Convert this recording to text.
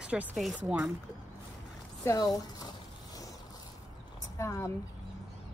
Extra space warm. So,